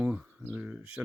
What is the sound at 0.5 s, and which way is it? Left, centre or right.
Speech, centre.